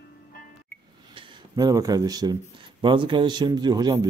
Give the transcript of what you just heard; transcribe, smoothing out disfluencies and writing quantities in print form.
Merhaba kardeşlerim. Bazı kardeşlerimiz diyor, hocam diyor,